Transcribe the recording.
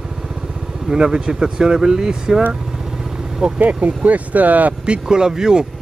Una vegetazione bellissima. Ok, con questa piccola view.